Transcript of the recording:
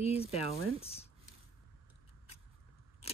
Please balance.